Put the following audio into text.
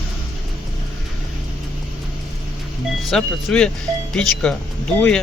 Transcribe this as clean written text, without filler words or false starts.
Все працює, пічка дує.